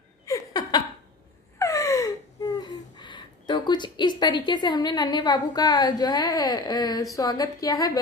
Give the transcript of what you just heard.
तो कुछ इस तरीके से हमने नन्हे बाबू का जो है स्वागत किया है।